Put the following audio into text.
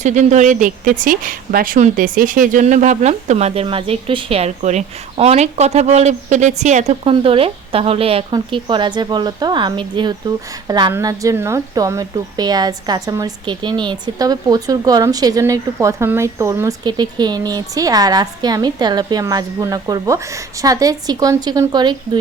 কিছুদিন ধরে দেখতেছি বা শুনতেছি, সেই জন্য ভাবলাম তোমাদের মাঝে একটু শেয়ার করে। অনেক কথা বলে ফেলেছি এতক্ষণ ধরে, তাহলে এখন কি করা যায় বলো তো? আমি যেহেতু রান্নার জন্য টমেটো, পেঁয়াজ, কাঁচামরিচ কেটে নিয়েছি, তবে প্রচুর গরম সেজন্য একটু প্রথমে তরমুজ কেটে খেয়ে নিয়েছি। আর আজকে আমি তেলাপিয়া মাছ ভুনা করব, সাথে চিকন চিকন করে দুই